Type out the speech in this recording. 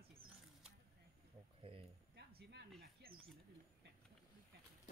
ໂອເຄ.